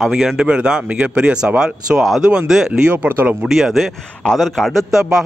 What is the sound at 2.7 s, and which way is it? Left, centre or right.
Speech, right.